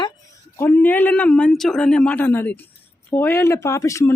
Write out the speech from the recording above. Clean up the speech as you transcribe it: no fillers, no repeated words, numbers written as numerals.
కొన్నేళ్ళన్నా మంచోడు అనే మాట అనాలి. పోయేళ్ళ పాపిష్టం.